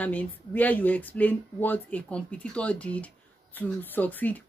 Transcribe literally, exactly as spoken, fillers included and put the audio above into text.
Where you explain what a competitor did to succeed.